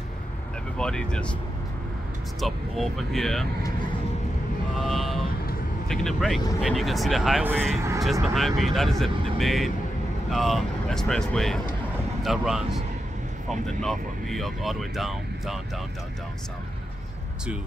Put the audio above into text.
Everybody just stop over here, taking a break, and you can see the highway just behind me. That is the main expressway that runs from the north of New York all the way down, down, down, down, down south to